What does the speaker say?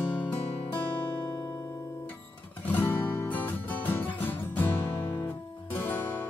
(no speech)